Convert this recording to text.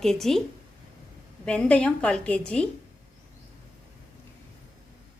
KG, வெந்தயம் 1/4 KG.